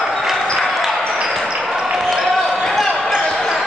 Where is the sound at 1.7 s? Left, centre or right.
Centre.